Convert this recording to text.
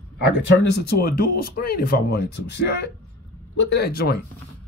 I could turn this into a dual screen if I wanted to. See that? Look at that joint.